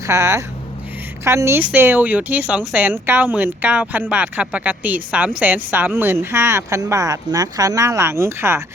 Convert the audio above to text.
ค่ะ คันนี้เซลล์อยู่ที่ 299,000 บาทค่ะ ปกติ 335,000 บาทนะคะ หน้าหลังค่ะ